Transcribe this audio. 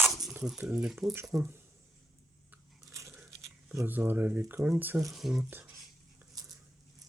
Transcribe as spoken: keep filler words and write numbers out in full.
Тут ліпучка. Прозоре віконце. От.